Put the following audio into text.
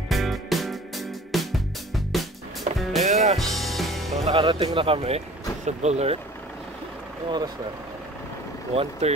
Ayan na. So nakarating na kami sa Baler. Anong oras na? 1:30.